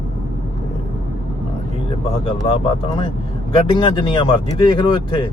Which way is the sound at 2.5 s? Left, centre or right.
Centre.